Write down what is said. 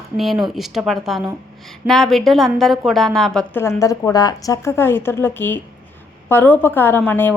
నేను ఇష్టపడతాను. నా బిడ్డలందరూ కూడా, నా భక్తులందరూ కూడా చక్కగా ఇతరులకి పరోపకారం అనే.